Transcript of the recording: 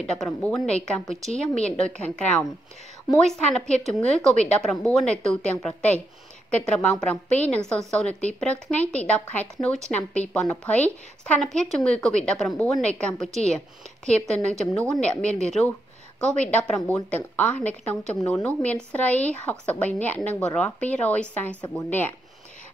Covid-19 នៅកម្ពុជាមានដូចខាងក្រោម។ 1 ស្ថានភាពជំងឺ Covid-19 នៅទូទាំងប្រទេស គិតត្រឹមម៉ោង 7:00 នាទីព្រឹកថ្ងៃទី10 ខែធ្នូ ឆ្នាំ2020 ស្ថានភាពជំងឺ Covid-19 នៅកម្ពុជា ធៀបទៅនឹងចំនួនអ្នកមានវីរុស COVID-19 ទាំងអស់ នៅក្នុងចំនួននោះមានស្រី63នាក់ និងបុរស244នាក់។